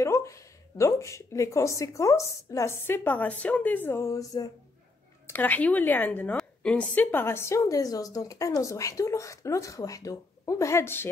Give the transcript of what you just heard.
Donc les conséquences, la séparation des oses. راح يولي عندنا une séparation des oses, donc un ose وحده, l'autre وحده. وبهذا الشيء.